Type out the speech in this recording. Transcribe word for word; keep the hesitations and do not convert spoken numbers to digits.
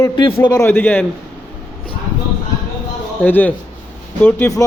Poultry ফ্লোবার ওইদিকে। এই যে পোলট্রি ফ্লো।